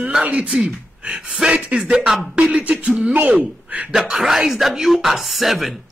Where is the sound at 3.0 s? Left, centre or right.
Right.